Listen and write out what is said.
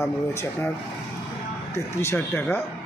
দাম রয়েছে আপনার 33,000 টাকা।